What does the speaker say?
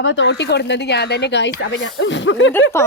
അപ്പൊ തോട്ടി കൊടുന്നത് ഞാൻ തന്നെ ഗായ്സ്. അപ്പൊ ഞാൻ.